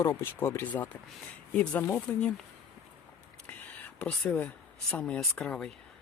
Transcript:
Коробочку обрізати. І в замовленні просили саме яскравий.